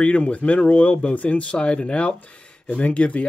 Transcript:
Treat them with mineral oil both inside and out, and then give the